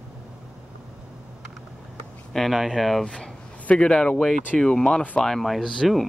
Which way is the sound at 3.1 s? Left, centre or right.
Left.